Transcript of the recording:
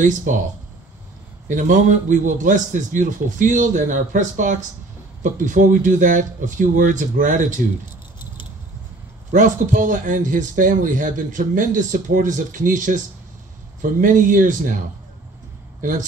Baseball. In a moment, we will bless this beautiful field and our press box, but before we do that, a few words of gratitude. Ralph Coppola and his family have been tremendous supporters of Canisius for many years now, and I'm